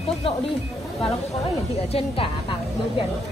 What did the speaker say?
Tốc độ đi và nó cũng có hiển thị ở trên cả bảng điều khiển.